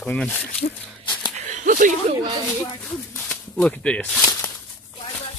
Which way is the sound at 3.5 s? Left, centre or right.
Centre.